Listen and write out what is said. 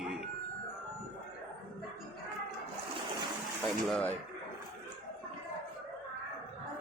เต็มเลย